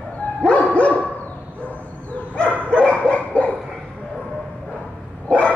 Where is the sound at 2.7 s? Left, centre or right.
Left.